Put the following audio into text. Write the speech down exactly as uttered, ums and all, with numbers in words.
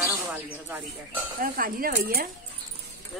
ग्वालियर गाड़ी लेकर। काली ना भैया।